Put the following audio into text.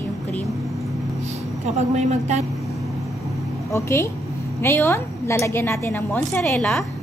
Yung cream. Kapag may magtanong. Okay? Ngayon, lalagyan natin ng mozzarella.